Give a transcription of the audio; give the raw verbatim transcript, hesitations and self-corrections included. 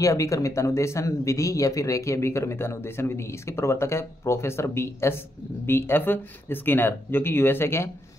अभिक्रमित अनुदेशन विधि या फिर रेखीय अभिक्रमित अनुदेशन विधि। इसके प्रवर्तक है professor B S B F Skinner, जो कि यूएसए के हैं।